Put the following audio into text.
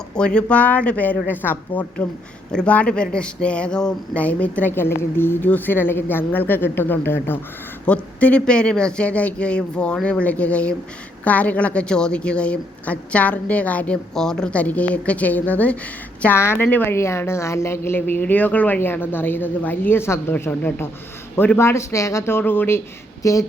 ഒരുപാട് പേരുടെ സപ്പോർട്ടും ഒരുപാട് പേരുടെ സ്നേഹവും നൈമിത്രയ്ക്ക് അല്ലെങ്കിൽ ദീജൂസിന് അല്ലെങ്കിൽ ഞങ്ങൾക്ക് കിട്ടുന്നുണ്ട് കേട്ടോ. ഒത്തിരി പേര് മെസ്സേജ് അയക്കുകയും ഫോണിൽ വിളിക്കുകയും കാര്യങ്ങളൊക്കെ ചോദിക്കുകയും അച്ചാറിന്റെ കാര്യം ഓർഡർ തരികയൊക്കെ ചെയ്യുന്നത് ചാനൽ വഴിയാണ് അല്ലെങ്കിൽ വീഡിയോകൾ വഴിയാണെന്ന് അറിയുന്നത് വലിയ സന്തോഷമുണ്ട് കേട്ടോ. ഒരുപാട് സ്നേഹത്തോടു കൂടി.